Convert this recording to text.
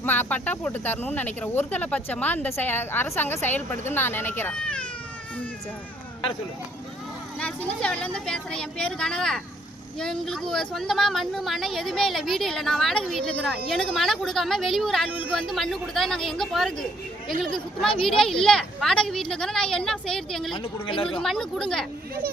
பட்டா போட்டு தரணும்னு நினைக்கிறேன். ஒரு தலை பட்சமாக இந்த அரசாங்கம் செயல்படுதுன்னு நான் நினைக்கிறேன். நான் சின்ன சேவல்லேருந்து பேசுகிறேன். என் பேர் கனகா. எங்களுக்கு சொந்தமாக மண்ணு மனை எதுவுமே இல்லை, வீடு இல்லை. நான் வாடகை வீட்டில் இருக்கிறேன். எனக்கு மனை கொடுக்காம வெளியூர் ஆளுகளுக்கு வந்து மண்ணு கொடுத்தா நாங்கள் எங்கே போகிறது? எங்களுக்கு சுத்தமாக வீடே இல்லை, வாடகை வீட்டில் இருக்கிறோம். நான் என்ன செய்யறது? எங்களுக்கு மண்ணு கொடுங்க.